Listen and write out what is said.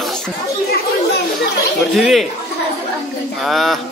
Berdiri. Ah.